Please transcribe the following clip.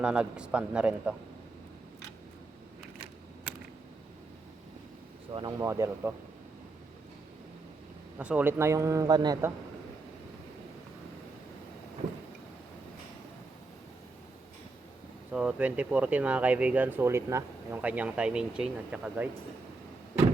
Na nag-expand na rin to. So anong model to? Nasulit na yung kanito. So 2014 mga kaibigan, sulit na yung kanyang timing chain at saka guide.